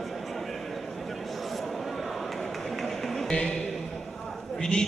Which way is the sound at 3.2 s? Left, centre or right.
Left.